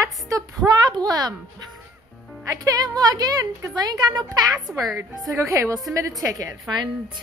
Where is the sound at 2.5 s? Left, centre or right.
Right.